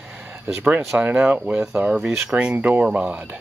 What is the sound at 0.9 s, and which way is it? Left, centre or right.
Speech, right.